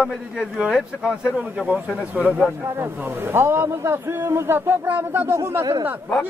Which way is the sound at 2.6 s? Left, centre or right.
Right.